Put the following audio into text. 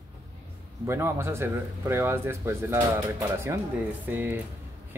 Bueno, vamos a hacer pruebas después de la reparación de este.